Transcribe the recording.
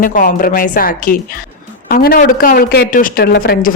Compromise ആക്കി. അങ്ങനെ ഒടുക്കം അവൾക്ക് ഏറ്റവും ഇഷ്ടമുള്ള ഫ്രഞ്ച്.